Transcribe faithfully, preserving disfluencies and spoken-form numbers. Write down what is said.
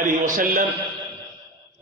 وسلم.